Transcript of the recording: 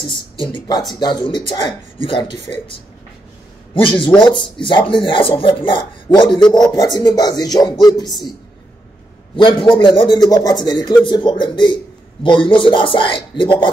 In the party, that's the only time you can defect. Which is what is happening in House of Rep now. What the Labour Party members, they jump go APC. When problem, not the Labour Party, they claim say problem dey. But you know say that side, Labour Party.